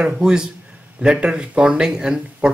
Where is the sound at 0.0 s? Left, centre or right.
Centre.